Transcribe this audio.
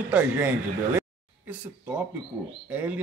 Muita gente, beleza? Esse tópico, ele